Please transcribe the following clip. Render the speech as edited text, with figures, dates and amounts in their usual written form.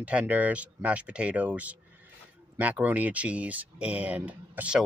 Tenders, mashed potatoes, macaroni and cheese, and a soda.